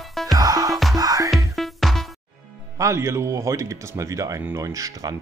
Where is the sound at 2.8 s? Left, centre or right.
Right.